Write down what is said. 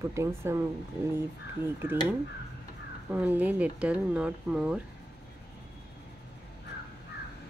Putting some leaf green, only little, not more.